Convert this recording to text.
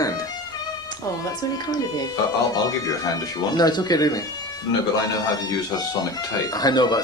Oh, that's really kind of you. I'll give you a hand if you want. No, it's okay, really. No, but I know how to use her sonic tape. I know about.